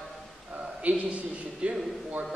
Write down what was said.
agencies should do or